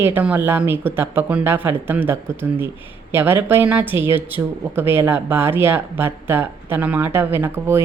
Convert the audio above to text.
చేయటం వల్ల మీకు తప్పకుండా ఫలితం దక్కుతుంది. ఎవరిపైనా చేయొచ్చు. ఒకవేళ భార్య భర్త తన మాట వినకపోయినా.